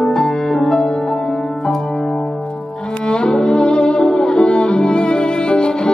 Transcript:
(no speech)